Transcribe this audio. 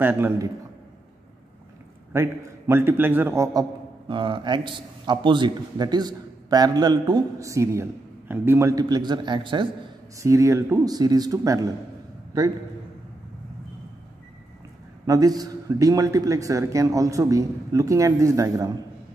Parallel data, right? Multiplexer acts opposite, that is parallel to serial, and demultiplexer acts as serial to series to parallel, right? Now this demultiplexer can also be, looking at this diagram,